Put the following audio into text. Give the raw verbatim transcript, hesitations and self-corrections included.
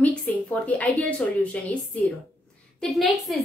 Mixing for the ideal solution is zero. The next is